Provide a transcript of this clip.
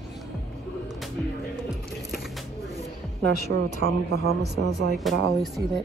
Not sure what Tommy Bahama smells like, but I always see that.